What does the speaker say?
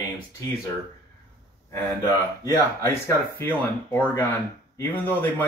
Games teaser. And yeah, I just got a feeling Oregon, even though they might